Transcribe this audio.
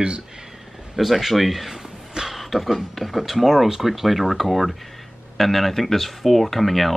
There's actually, I've got tomorrow's Quickplay to record, and then I think there's 4 coming out.